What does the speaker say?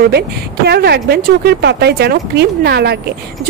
করবেন। খেয়াল রাখবেন চোখের পাতায় যেন ক্রিম না লাগে।